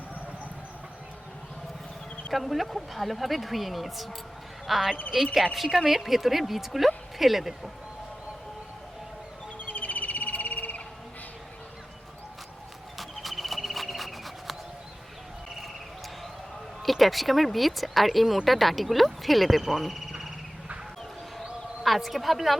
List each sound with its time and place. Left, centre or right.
2.3 s speech: centre
9.6 s bird: left
13.0 s horse: centre
16.8 s speech: centre
21.8 s speech: centre